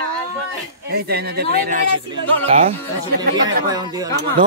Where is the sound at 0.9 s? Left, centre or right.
Right.